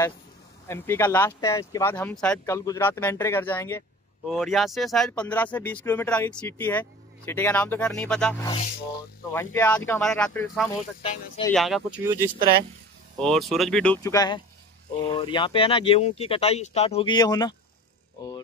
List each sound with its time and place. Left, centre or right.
0.7 s speech: centre
11.0 s speech: centre
11.5 s speech: centre